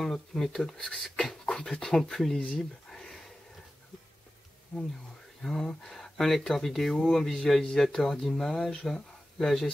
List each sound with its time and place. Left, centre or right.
0.0 s speech: centre
2.3 s speech: left
2.9 s a sound: centre
4.7 s speech: centre